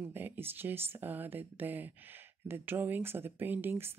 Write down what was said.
There is just the drawings or the paintings.